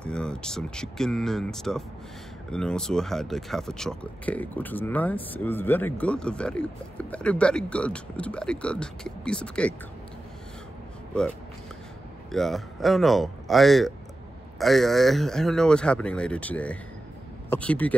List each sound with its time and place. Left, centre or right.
0.0 s speech: centre
12.3 s speech: centre